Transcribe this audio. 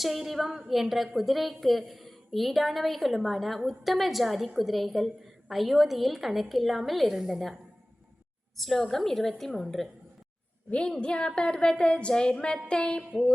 உச்சைரிவம் என்ற குதிரைக்கு ஈடானவைகளுமான உத்தம ஜாதி குதிரைகள் அயோத்தியில் கணக்கில்லாமல் இருந்தன. ஸ்லோகம் 23. விந்தியா பர்வத ஜைர்மத்தை.